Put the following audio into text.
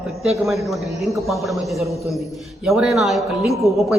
ప్రత్యేకమైనటువంటి లింక్ పంపడం అయితే జరుగుతుంది. ఎవరైనా ఆ యొక్క లింక్ ఓపెన్